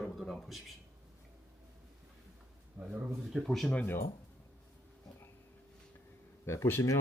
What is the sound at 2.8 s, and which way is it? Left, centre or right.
Speech, centre.